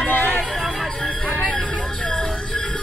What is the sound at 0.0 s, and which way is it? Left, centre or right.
Music, left.